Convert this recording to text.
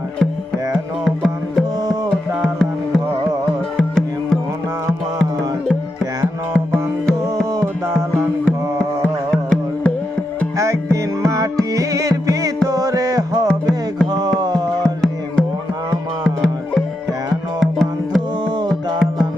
কেন বান্ধ দালান ঘর? মন আমার, কেন বান্ধ দালান ঘর? একদিন মাটির ভিতরে হবে ঘর। মন আমার, কেন বান্ধ দালান।